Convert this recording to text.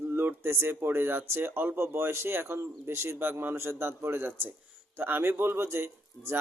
লড়তেছে, পড়ে যাচ্ছে। অল্প বয়সে এখন বেশিরভাগ মানুষের দাঁত পড়ে যাচ্ছে। তো আমি বলবো যে